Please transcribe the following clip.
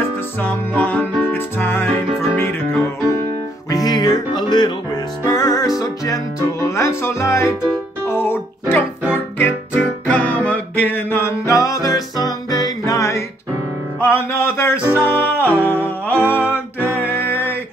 To someone, it's time for me to go. We hear a little whisper, so gentle and so light. Oh, don't forget to come again another Sunday night. Another Sunday.